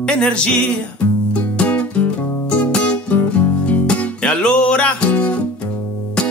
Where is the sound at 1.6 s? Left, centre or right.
Left.